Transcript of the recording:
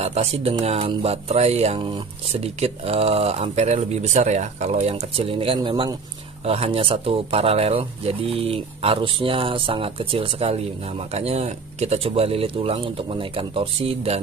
Atasi dengan baterai yang sedikit ampernya lebih besar ya. Kalau yang kecil ini kan memang hanya satu paralel, jadi arusnya sangat kecil sekali. Nah, makanya kita coba lilit ulang untuk menaikkan torsi dan